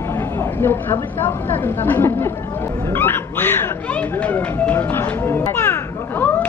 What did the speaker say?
근데 뭐 밥을 싸온다든가 막 이런 거.